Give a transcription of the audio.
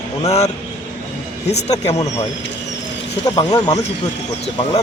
ওনার ফেসটা কেমন হয় সেটা বাংলার মানুষ উপলব্ধি করছে। বাংলার।